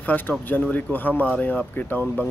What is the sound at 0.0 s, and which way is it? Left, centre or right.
Speech, left.